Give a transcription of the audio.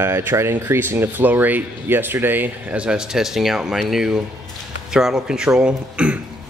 I tried increasing the flow rate yesterday as I was testing out my new throttle control.